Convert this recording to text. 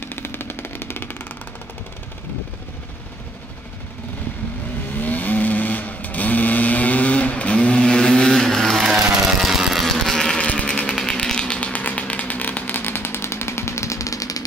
(no speech)